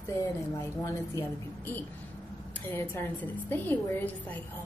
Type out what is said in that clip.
And like wanting to see other people eat. And it turned to this thing where it's just like, oh